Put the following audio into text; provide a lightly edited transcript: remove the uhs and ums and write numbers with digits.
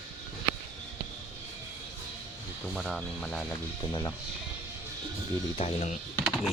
Dito maraming malalagay, ito na lang. Pili tayo ng.